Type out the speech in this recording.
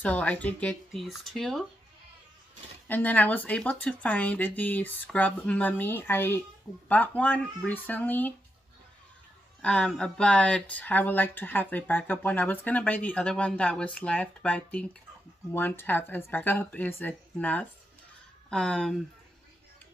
So I did get these two. And then I was able to find the Scrub Mummy. I bought one recently, but I would like to have a backup one. I was going to buy the other one that was left, but I think one to have as backup is enough.